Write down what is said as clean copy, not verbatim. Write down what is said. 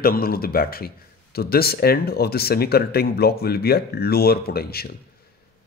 Terminal of the battery. So this end of the semiconducting block will be at lower potential.